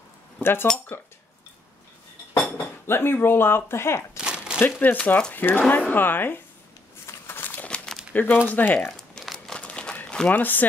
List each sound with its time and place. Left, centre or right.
0.4 s speech: left
2.5 s speech: left
4.2 s a sound: centre
4.6 s speech: left
7.1 s a sound: left
7.6 s crumpling: centre
8.1 s speech: left
9.2 s crumpling: centre
10.3 s speech: left